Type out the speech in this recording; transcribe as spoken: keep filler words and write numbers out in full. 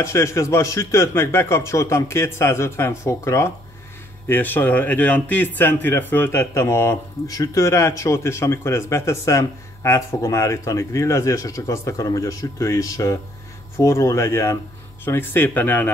És közben a sütőt meg bekapcsoltam kétszázötven fokra, és egy olyan tíz centire föltettem a sütőrácsot, és amikor ezt beteszem, át fogom állítani grillezésre, csak azt akarom, hogy a sütő is forró legyen, és amíg szépen el nem